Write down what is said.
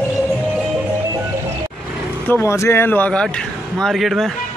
तो पहुंच गए हैं लोहाघाट मार्केट में।